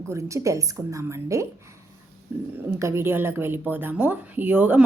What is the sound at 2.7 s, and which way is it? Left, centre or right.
Speech, right.